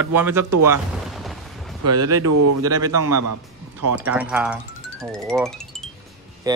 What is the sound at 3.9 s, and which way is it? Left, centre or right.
Speech, centre.